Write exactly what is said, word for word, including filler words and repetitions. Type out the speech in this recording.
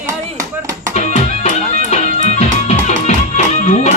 ભુવા.